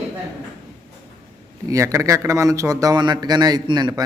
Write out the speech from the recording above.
ఎక్కడికక్కడ మనం చూద్దాం అన్నట్టుగానే అవుతుందండి పని.